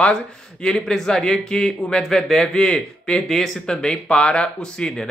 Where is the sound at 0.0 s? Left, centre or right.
Centre.